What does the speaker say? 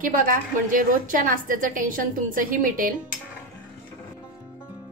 की बघा, म्हणजे रोजच्या नाश्त्याचं टेन्शन तुमचंही मिटेल.